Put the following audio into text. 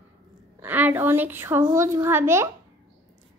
আর অনেক সহজভাবে।